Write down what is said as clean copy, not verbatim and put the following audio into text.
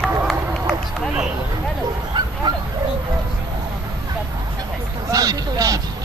5, 4.